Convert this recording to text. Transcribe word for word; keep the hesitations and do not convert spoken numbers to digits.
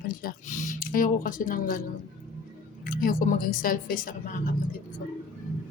Siya. Ayoko kasi ng ganun. Ayoko maging selfish sa mga kapatid ko.